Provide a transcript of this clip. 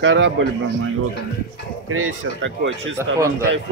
Корабль, блин, вот он. Крейсер такой, чисто Honda.